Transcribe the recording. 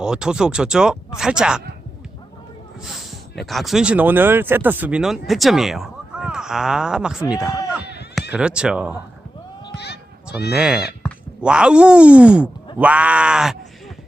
토스워크 좋죠? 살짝. 네, 각순신 오늘 세터 수비는 100점이에요. 네, 다 막습니다. 그렇죠. 좋네. 와우! 와!